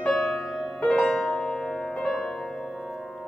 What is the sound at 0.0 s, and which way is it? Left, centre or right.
Music, centre.